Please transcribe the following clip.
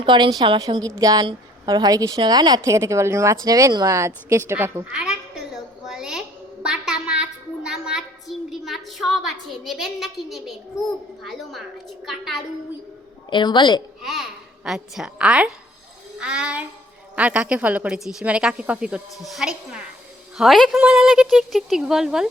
করেন শ্যামা সঙ্গীত গান আর হরে কৃষ্ণ গান, আর থেকে থেকে বলেন মাছ নেবেন মাছ, কেষ্ট কাকু। আর একটা লোক বলে বাটা মাছ, পোনা মাছ, চিংড়ি মাছ সব আছে, নেবেন নাকি নেবেন, খুব ভালো মাছ, কাটা রুই। এরম বলে? হ্যাঁ। আচ্ছা, আর? আর আর কাকে ফলো করেছিস, মানে কাকে কপি করছিস? হরেক মাছ। হরেক মালা লাগে, ঠিক ঠিক ঠিক, বল বল।